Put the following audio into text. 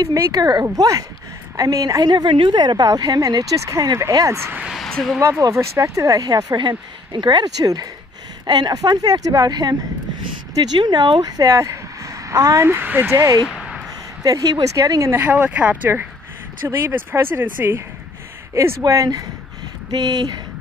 Maker or what? I mean, I never knew that about him, and it just kind of adds to the level of respect that I have for him and gratitude. And a fun fact about him, did you know that on the day that he was getting in the helicopter to leave his presidency is when the